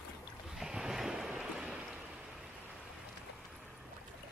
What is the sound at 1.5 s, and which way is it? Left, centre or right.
Boat, right.